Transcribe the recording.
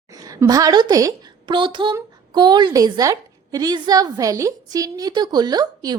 ভারতে প্রথম কোল dessert reserve valley চিহ্নিত করল।